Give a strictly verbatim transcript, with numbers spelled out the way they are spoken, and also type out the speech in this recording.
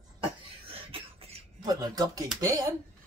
Put in a cupcake pan.